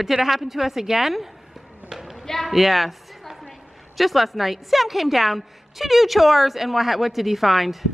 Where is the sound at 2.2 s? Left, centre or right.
Centre.